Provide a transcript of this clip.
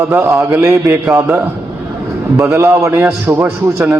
ಆಗಲೇಬೇಕಾದ ಬದಲಾವಣೆಯ ಶುಭ ಸೂಚನೆ.